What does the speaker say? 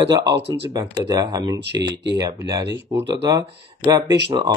Də 6-cı bənddə də həmin şeyi deyə bilərik burada da və 5 ilə